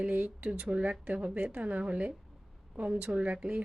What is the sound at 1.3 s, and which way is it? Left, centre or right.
A woman's voice, right.